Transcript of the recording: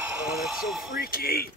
Oh, that's so freaky.